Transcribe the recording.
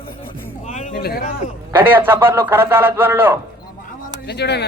గట్టిగా చప్పట్లు, కరతాళ ధ్వనులు.